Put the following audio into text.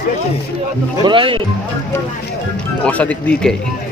Barahi. Mga sa dikdike.